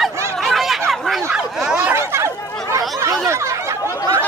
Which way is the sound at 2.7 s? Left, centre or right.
Right.